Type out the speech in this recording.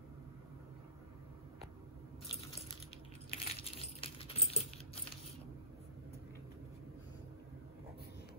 (no speech)